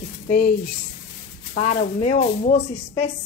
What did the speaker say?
Fez para o meu almoço especial.